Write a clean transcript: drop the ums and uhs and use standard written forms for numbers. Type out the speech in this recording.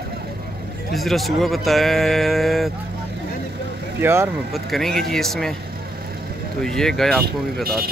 तीसरा सुबह बताया, प्यार मोहब्बत करेंगे जी इसमें। तो ये गाय आपको भी बताते।